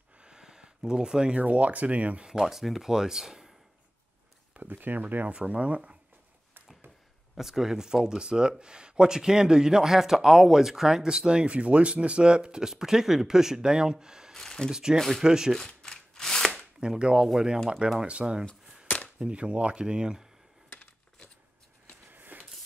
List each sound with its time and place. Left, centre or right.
0.2 s a sound: centre
1.3 s speech: right
2.4 s speech: centre
4.6 s speech: right
7.3 s speech: centre
14.3 s a sound: centre
14.7 s speech: centre
15.0 s speech: centre
15.2 s speech: centre
15.6 s a sound: centre
16.8 s speech: centre
22.1 s a sound: right